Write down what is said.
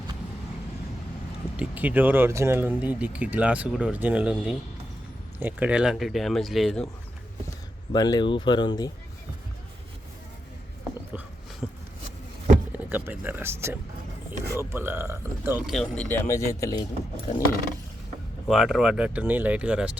Dicky door original ఉంది, dicky glass కూడా original ఉంది. ఎక్కడ ఎలాంటి డ్యామేజ్ లేదు. బండ్లే ఊఫర్ ఉంది. వెనక పెద్ద రస్ట్. ఈ లోపల అంతా ఓకే ఉంది, డ్యామేజ్ అయితే లేదు. కానీ వాటర్ పడ్డట్టుని లైట్గా రస్ట్.